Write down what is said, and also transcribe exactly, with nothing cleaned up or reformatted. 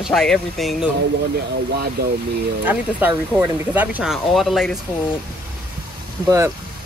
Try everything new. I wanted a Wado meal. I need to start recording because I be trying all the latest food. But